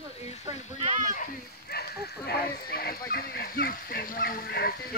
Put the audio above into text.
He's trying to breed all my sheep. Oh, for God's sake. If I get any geese, you'll know where they came.